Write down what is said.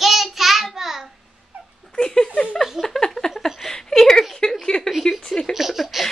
Get a. You're cuckoo, you too.